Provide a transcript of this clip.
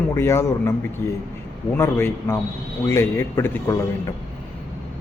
முடியாத ஒரு நம்பிக்கையை, உணர்வை நாம் உள்ளே ஏற்படுத்தி கொள்ள வேண்டும்.